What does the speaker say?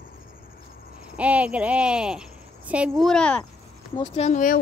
Segura mostrando eu.